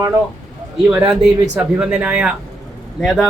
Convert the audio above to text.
ആണോ ഈ വരാന്തയിൽ വെച്ച് അഭിവന്ദനായ നേതാവ്.